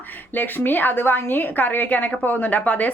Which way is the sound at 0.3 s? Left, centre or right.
Left.